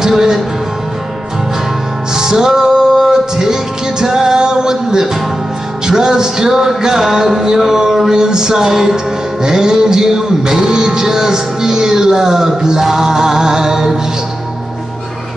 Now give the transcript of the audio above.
To it. So take your time with living. Trust your God and your insight, and you may just feel obliged.